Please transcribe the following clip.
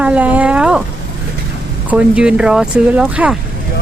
มาแล้ว คนยืนรอซื้อแล้วค่ะ